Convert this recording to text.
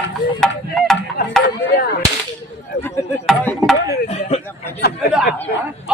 ஏடா.